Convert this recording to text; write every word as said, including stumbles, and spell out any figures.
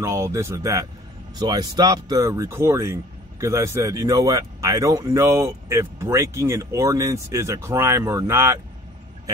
All this or that. So I stopped the recording because I said, you know what? I don't know if breaking an ordinance is a crime or not.